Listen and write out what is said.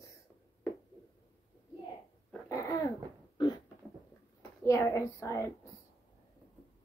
Yeah. Yeah, it is science.